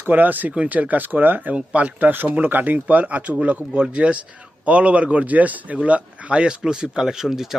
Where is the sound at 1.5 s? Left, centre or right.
Right.